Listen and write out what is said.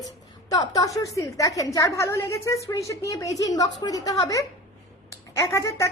Tussar silk. দেখেন, যার ভালো লেগেছে স্ক্রিনশট নিয়ে পেজে ইনবক্স করে দিতে হবে। 1000 টাকা।